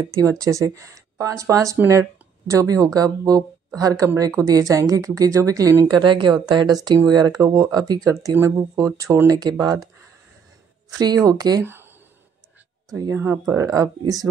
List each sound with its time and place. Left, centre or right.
0.1 s speech: right
7.1 s speech: right
9.3 s speech: right
10.9 s speech: right
11.6 s a sound: right
13.1 s speech: right
13.6 s speech: right